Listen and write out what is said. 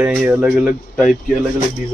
ये अलग अलग टाइप की अलग अलग डिजाइन।